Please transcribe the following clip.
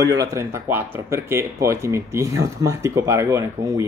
Voglio la 34, perché poi ti metti in automatico paragone con